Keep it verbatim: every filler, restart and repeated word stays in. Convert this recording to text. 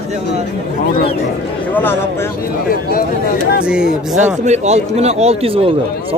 Bizdan olti million olti yuz bo'ldi.